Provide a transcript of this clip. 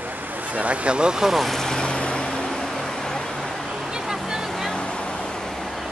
Será que é louco ou não?